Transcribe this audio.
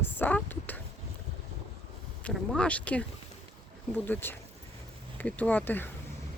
Краса тут, ромашки будуть квітувати.